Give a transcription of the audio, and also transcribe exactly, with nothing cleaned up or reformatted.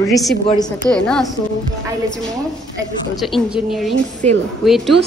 Receive गरिसकेँ होइन। सो अहिले चाहिँ म Agriculture Engineering Cell way to।